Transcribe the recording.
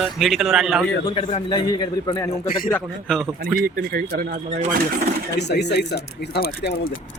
मेडिकलवर आलेलो आहोत. दोन कॅडबरी आणलेली आहे. ही कॅडबरी प्रणय आणि ओंकार दाखवणं. हो. आणि ही एक मी खाईल, कारण आज माझा वाढदिवस. इस्सा इस्सा इस्सा थांबा, किती आम्हाला बोलतोय.